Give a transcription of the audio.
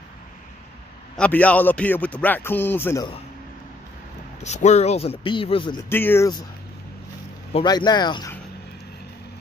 I'll be all up here with the raccoons and the squirrels and the beavers and the deers. But right now,